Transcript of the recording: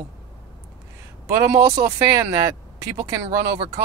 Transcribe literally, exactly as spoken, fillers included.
But I'm also a fan that people can run over cars.